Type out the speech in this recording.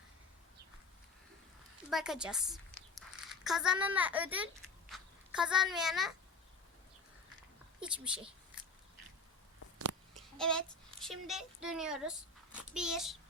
Bakacağız. Kazanana ödül, kazanmayana hiçbir şey. Evet, şimdi dönüyoruz. 1.